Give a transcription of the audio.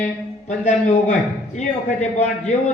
15મી August એ વખતે પણ જેવો.